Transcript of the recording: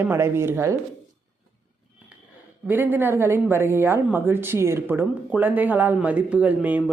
அடைவீர்கள். விருந்தினர்களின் வருகையால் மகிழ்ச்சி ஏற்படும். குழந்தைகளால் மதிப்புகள் மேம்படும்.